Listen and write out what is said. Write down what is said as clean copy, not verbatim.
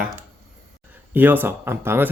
이어서 안방을